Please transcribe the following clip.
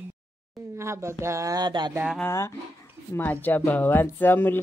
हा बघा दादा, माझ्या भावाचा मुलगा.